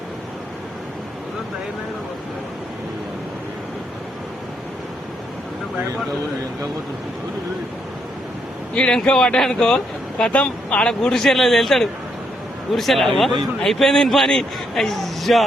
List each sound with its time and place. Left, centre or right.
8.7 s speech: centre
10.3 s a man's voice: left; by 15.4 s centre